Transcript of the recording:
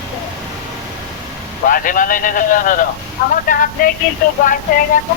বাসি মালাই। আমার দাঁত নেই কিন্তু, বয়স হয়ে গেছে।